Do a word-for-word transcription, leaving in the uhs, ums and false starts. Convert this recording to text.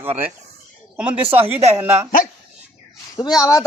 করে অমন দিয়ে সহি দেয় না। হেই, তুমি আবার।